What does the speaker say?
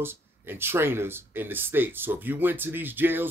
and trainers in the state. So if you went to these jails